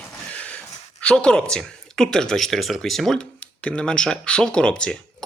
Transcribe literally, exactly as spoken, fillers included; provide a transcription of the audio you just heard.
Що в коробці? Тут теж двадцять чотири сорок вісім вольт, тим не менше, що в коробці?